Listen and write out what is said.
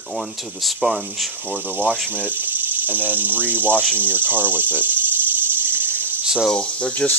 Onto the sponge or the wash mitt and then re-washing your car with it. So they're just